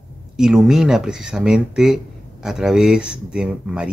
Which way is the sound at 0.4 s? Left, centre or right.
Centre.